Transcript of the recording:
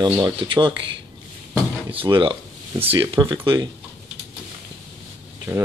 Unlock the truck. It's lit up. You can see it perfectly. Turn it